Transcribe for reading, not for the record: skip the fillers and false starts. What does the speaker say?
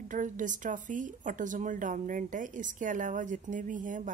Dystrophy autosomal dominant है। इसके अलावा जितने भी हैं।